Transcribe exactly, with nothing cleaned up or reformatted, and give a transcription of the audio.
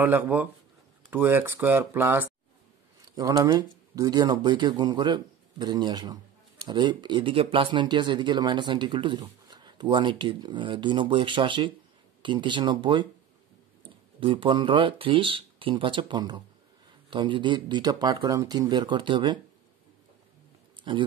লিখবো two x square plus, এখন আমি দুই দিয়ে নব্বইকে গুণ করে বেরিয়ে নিয়ে আসলাম। আর এই এদিকে প্লাস নাইনটি আছে, এদিকে minus ninety equal to zero. তো ওয়ান এইটটি, দুই নব্বই একশো আশি, তিন তিরিশে নব্বই, দুই পনেরো ত্রিশ, তিন পাঁচে পনেরো। তো আমি যদি দুইটা পার্ট করে আমি তিন বের করতে হবে। আমি যদি।